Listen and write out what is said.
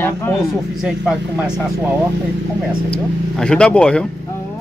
O suficiente para começar a sua horta, ele começa, viu? Ajuda boa, viu?